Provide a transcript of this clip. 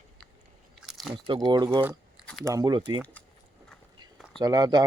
मस्त गोड गोड जांभूल होती. चला आता.